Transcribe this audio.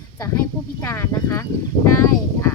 จะให้ผู้พิการนะคะได้